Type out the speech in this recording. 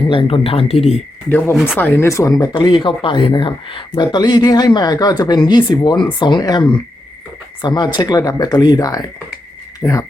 แรงทนทานที่ดี เดี๋ยวผมใส่ในส่วนแบตเตอรี่เข้าไปนะครับ แบตเตอรี่ที่ให้มาก็จะเป็น 20 โวลต์ 2 แอมป์ สามารถเช็คระดับแบตเตอรี่ได้ นะครับ